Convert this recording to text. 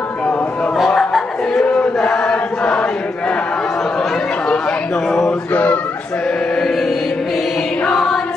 Gonna walk to that higher ground. Find those golden Lead me on.